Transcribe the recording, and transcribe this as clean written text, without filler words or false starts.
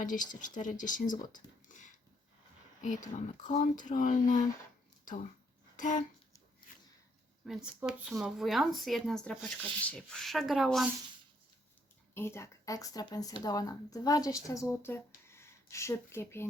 24, 10 zł. I tu mamy kontrolne, to te. Więc podsumowując, jedna zdrapaczka dzisiaj przegrała. I tak, ekstra pensja dała nam 20 zł. Szybkie 5.